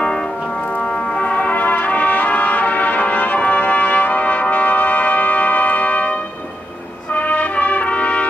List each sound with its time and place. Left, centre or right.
1.2 s brass instrument: left
7.2 s brass instrument: left